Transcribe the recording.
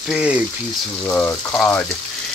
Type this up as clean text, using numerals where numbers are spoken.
Big piece of cod.